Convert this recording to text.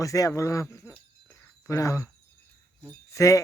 แซ่บบ่ลุง ພຸ້ນນະ ແຊ